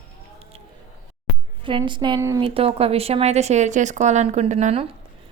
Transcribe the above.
Friends, నేను మీతో ఒక విషయం అయితే షేర్ చేసుకోవాలనుకుంటున్నాను.